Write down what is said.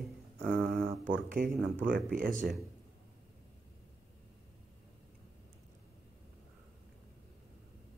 4K 60 fps ya.